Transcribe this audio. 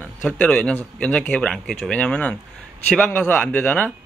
절대로 연장 케이블 안 껴줘. 왜냐면은 지방 가서 안 되잖아?